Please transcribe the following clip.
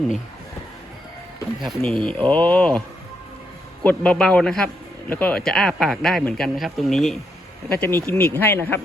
นี่ ครับนี่โอ้ กดเบาๆนะครับ แล้วก็จะอ้าปากได้เหมือนกันนะครับ ตรงนี้แล้วก็จะมีกิมมิคให้นะครับ